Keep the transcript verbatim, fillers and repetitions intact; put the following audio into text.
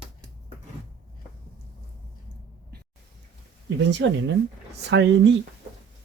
이번 시간에는 삶이.